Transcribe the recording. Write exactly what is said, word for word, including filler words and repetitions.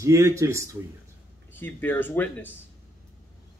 Свидетельствует. He bears witness.